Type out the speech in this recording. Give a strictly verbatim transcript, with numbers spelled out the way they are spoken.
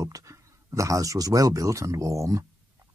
The house was well built and warm.